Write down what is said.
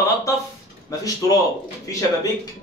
بنضف مفيش تراب، في شبابيك.